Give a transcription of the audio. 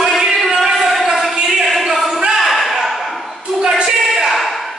Wengine tunaweza tukafikiria tukafurahi hapa tukacheka.